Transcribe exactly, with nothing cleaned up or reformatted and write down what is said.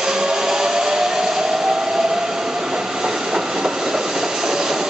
(no speech)